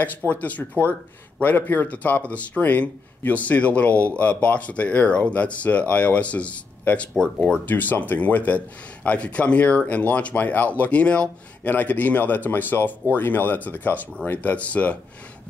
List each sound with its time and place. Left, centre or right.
0.3 s speech: left
7.6 s speech: left